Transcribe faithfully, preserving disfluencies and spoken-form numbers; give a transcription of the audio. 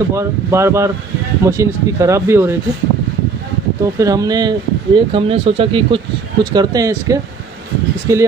बार बार बार machine इसकी ख़राब भी हो रही थी। तो फिर हमने एक हमने सोचा कि कुछ कुछ करते हैं इसके इसके लिए।